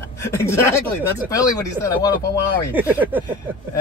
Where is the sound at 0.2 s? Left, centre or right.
Centre.